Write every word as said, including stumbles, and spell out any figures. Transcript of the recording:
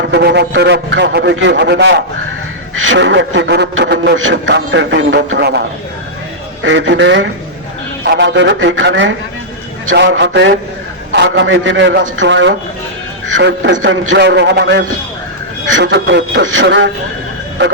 সার্বভৌমত্ব রক্ষা হবে কি হবে না, সেই একটি গুরুত্বপূর্ণ সিদ্ধান্তের দিন। বন্ধুরা আমার, এই দিনে আমাদের এখানে যার হাতে আগামী দিনের রাষ্ট্রনায়ক শহীদ প্রেসিডেন্ট জিয়াউর রহমানের সুযোগ্য উত্তরসূরি।